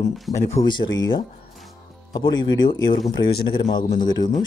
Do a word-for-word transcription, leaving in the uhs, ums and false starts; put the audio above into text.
അനുഭവിച്ചറിയുക. അപ്പോൾ ഈ വീഡിയോ ഏവർക്കും പ്രയോജനകരമാകുമെന്ന് കരുതുന്നു.